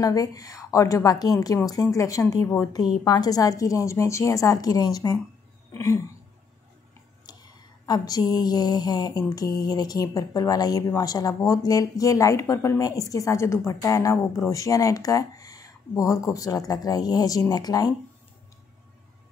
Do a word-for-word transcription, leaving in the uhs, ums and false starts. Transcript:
नब्बे। और जो बाकी इनकी मुस्लिम कलेक्शन थी वो थी पाँच हज़ार की रेंज में, छः हज़ार की रेंज में। अब जी ये है इनकी, ये देखिए पर्पल वाला, ये भी माशाल्लाह बहुत ले, ये लाइट पर्पल में इसके साथ जो दुपट्टा है ना वो ब्रोशिया नेट का है, बहुत खूबसूरत लग रहा है। ये है जी नेकलाइन।